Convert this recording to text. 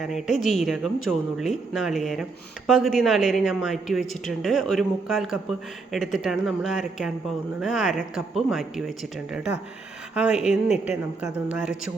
ജീരകം, ചുവന്നുള്ളി, നാളികേരം. പകുതി നാളികേരം ഞാൻ മാറ്റി വെച്ചിട്ടുണ്ട്. ഒരു 3/4 കപ്പ് എടുത്തിട്ടാണ് നമ്മൾ അരയ്ക്കാൻ പോകുന്നത്. അര കപ്പ് മാറ്റി വെച്ചിട്ടുണ്ട് കേട്ടോ. എന്നിട്ട് നമുക്കതൊന്ന് അരച്ച്.